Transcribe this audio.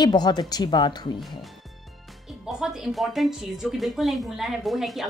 ये बहुत अच्छी बात हुई है। एक बहुत इंपॉर्टेंट चीज़ जो कि बिल्कुल नहीं भूलना है वो है कि।